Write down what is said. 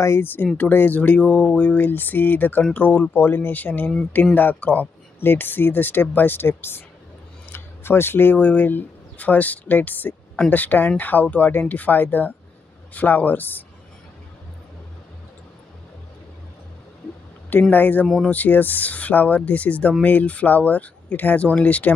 Guys, in today's video we will see the control pollination in Tinda crop. Let's see the step by steps. Firstly, we will first let's understand how to identify the flowers. Tinda is a monoecious flower. This is the male flower. It has only stem.